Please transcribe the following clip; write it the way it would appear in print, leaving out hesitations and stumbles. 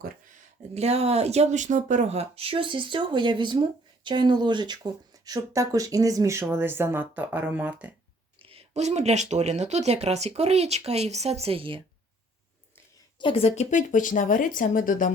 Для яблучного пирога. Щось із цього я візьму чайну ложечку, щоб також і не змішувались занадто аромати. Візьму для штоліну. Тут якраз і коричка, і все це є. Як закипить, почне варитися, ми додамо.